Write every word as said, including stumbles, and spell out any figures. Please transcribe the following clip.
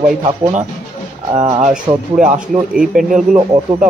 সবাই থাকো না। আর সোদপুরে আসলেও এই প্যান্ডেলগুলো অতটা।